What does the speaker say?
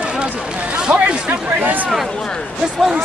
Help these people. This lady.